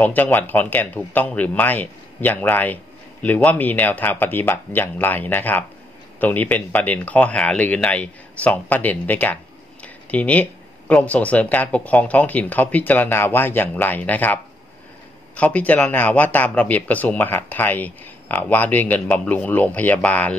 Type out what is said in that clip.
ของจังหวัดขอนแก่นถูกต้องหรือไม่อย่างไร หรือว่ามีแนวทางปฏิบัติอย่างไรนะครับ ตรงนี้เป็นประเด็นข้อหารือใน 2 ประเด็นด้วยกัน ทีนี้กรมส่งเสริมการปกครองท้องถิ่นเขาพิจารณาว่าอย่างไรนะครับ เขาพิจารณาว่าตามระเบียบกระทรวงมหาดไทย ว่าด้วยเงินบำรุงโรงพยาบาล